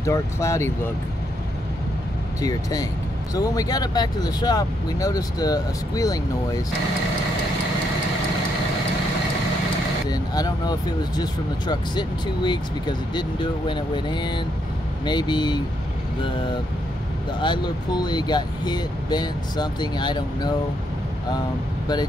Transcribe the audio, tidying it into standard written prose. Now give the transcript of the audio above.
Dark cloudy look to your tank. So when we got it back to the shop, we noticed a squealing noise. And I don't know if it was just from the truck sitting 2 weeks because it didn't do it when it went in. Maybe the idler pulley got hit, bent, something, I don't know. But it